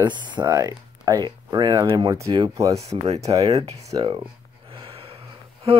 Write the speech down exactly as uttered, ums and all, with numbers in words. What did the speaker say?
I, I ran out of M two, plus I'm very tired, so.